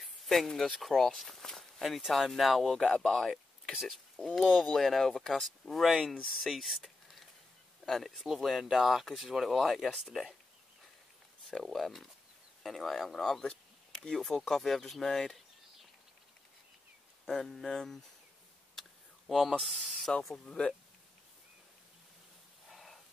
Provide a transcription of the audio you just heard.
Fingers crossed, any time now we'll get a bite, because it's lovely and overcast, rain's ceased, and it's lovely and dark. This is what it was like yesterday. So anyway, I'm going to have this beautiful coffee I've just made and warm myself up a bit.